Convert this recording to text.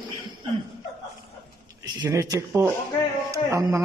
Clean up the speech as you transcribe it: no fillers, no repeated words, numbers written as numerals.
Sinecheck po ang mga